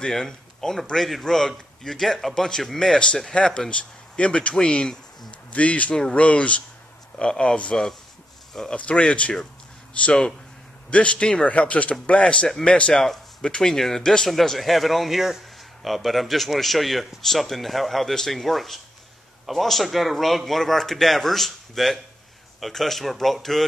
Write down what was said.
Then, on a braided rug, you get a bunch of mess that happens in between these little rows of threads here. So this steamer helps us to blast that mess out between here. Now, this one doesn't have it on here, but I just want to show you something, how this thing works. I've also got a rug, one of our cadavers that a customer brought to us.